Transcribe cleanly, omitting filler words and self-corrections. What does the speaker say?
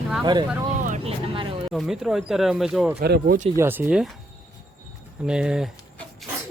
ઘરે. કરો એટલે તમારો. તો મિત્રો, અત્યારે અમે જો ઘરે પહોંચી ગયા છીએ અને.